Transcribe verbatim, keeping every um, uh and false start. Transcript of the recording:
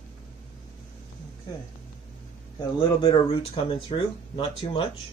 Okay. Got a little bit of roots coming through, not too much.